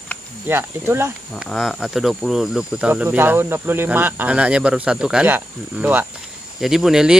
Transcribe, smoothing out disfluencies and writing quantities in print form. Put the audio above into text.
Ya, itulah. Atau 20 tahun lebih tahun, 25. Kan anaknya baru satu kan? Ya, dua. Jadi Bu Nelly.